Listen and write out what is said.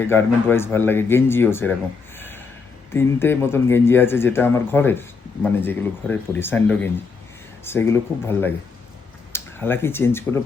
Garment wise ভালো লাগে। গেঞ্জিও সেরকম তিনটে মতন গেঞ্জি আছে যেটা আমার ঘরের, মানে যেগুলো ঘরে পরি স্যান্ডো গেঞ্জি, সেগুলো খুব ভালো লাগে। হালাকি চেঞ্জ করে।